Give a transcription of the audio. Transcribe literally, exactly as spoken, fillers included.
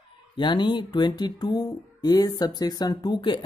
यानी बाईस ए subsection two के।